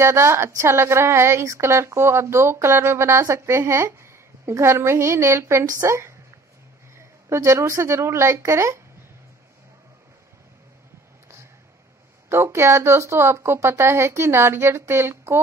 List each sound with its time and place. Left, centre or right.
0.0 s a woman's voice: right
12.3 s a woman's voice: right